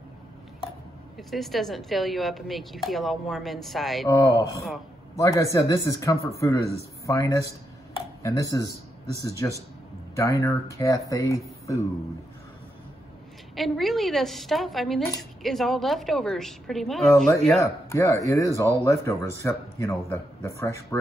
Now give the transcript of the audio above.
If this doesn't fill you up and make you feel all warm inside. Oh. Like I said, this is comfort food at its finest. And this is just diner cafe food. And really the stuff, I mean, this is all leftovers pretty much. Yeah, it is all leftovers, except, you know, the fresh bread.